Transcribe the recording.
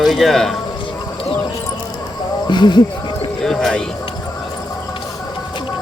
हो जा। ए भाई।